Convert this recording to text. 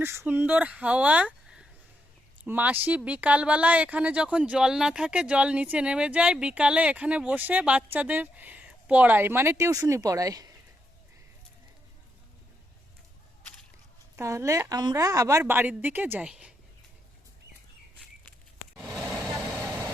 সুন্দর হাওয়া। মাসি বিকালবেলা এখানে যখন জল না থাকে, জল নিচে নেমে যায়, বিকালে এখানে বসে বাচ্চাদের পড়ায়, মানে টিউশনি পড়ায়। তাহলে আমরা আবার বাড়ির দিকে যাই।